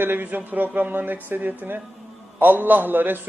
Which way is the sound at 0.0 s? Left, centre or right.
Right.